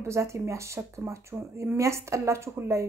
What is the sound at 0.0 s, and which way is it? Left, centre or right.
Speech, right.